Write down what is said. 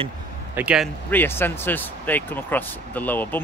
Again, rear sensors, they come across the lower bumper.